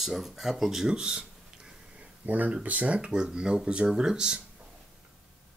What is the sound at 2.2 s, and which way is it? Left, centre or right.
Speech, right.